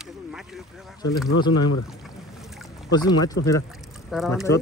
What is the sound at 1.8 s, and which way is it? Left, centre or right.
Boat, centre.